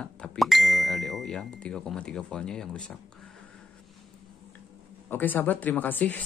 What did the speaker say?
Tapi LDO yang 3,3 voltnya yang rusak. Oke sahabat, terima kasih.